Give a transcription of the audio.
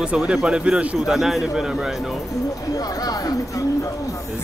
So we're on the video shoot at 9 Venom right now. You